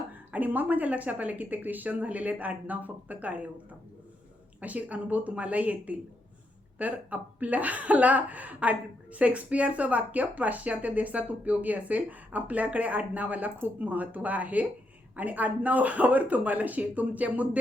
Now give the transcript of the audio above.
आणि मग माझ्या लक्षात आलं की ते ख्रिश्चन झालेले आहेत, आडनाव फक्त काळे होतं. असे अनुभव तुम्हाला येतील. तर आपल्याला शेक्सपियरचं वाक्य पाश्चात्य देशात उपयोगी असेल, आपल्याकडे आडनावाला खूप महत्त्व आहे आणि आडनावावर तुम्हाला तुमचे मुद्दे.